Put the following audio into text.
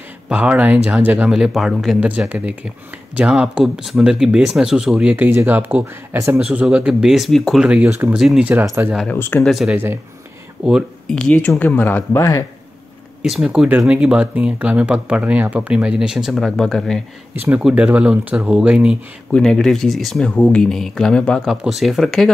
पहाड़ आएँ, जहाँ जगह मिले पहाड़ों के अंदर जाके देखें। जहाँ आपको समंदर की बेस महसूस हो रही है, कई जगह आपको ऐसा महसूस होगा कि बेस भी खुल रही है, उसके मज़ीद नीचे रास्ता जा रहा है, उसके अंदर चले जाएँ। और ये चूँकि मराकबा है, इसमें कोई डरने की बात नहीं है। कलाम पाक पढ़ रहे हैं आप, अपनी इमेजिनेशन से मराकबा कर रहे हैं, इसमें कोई डर वाला उनसर होगा ही नहीं, कोई नेगेटिव चीज़ इसमें होगी नहीं। कलाम पाक आपको सेफ़ रखेगा।